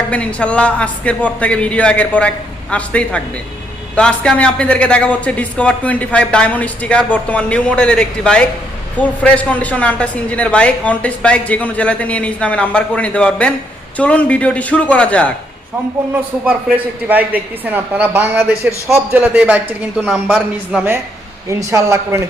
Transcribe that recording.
রাখবেন, ইনশাল্লাহ আজকের পর থেকে ভিডিও একের পর এক আসতেই থাকবে। তো আজকে আমি আপনাদেরকে দেখাবো হচ্ছে discover 25 diamond sticker, বর্তমান নিউ মডেলের একটি bike, full fresh condition, untouch ইঞ্জিনের bike, on test bike, যে কোনো জেলাতে নিয়ে নিজ নামে নাম্বার করে নিতে পারবেন। চলুন ভিডিওটি শুরু করা যাক। সম্পূর্ণ সুপার ফ্রেশ একটি বাইক দেখতেছেন আপনারা। বাংলাদেশের সব জেলাতে এই বাইকটির কিন্তু নাম্বার নিজ নামে ইনশাল্লাহ করে নিতে।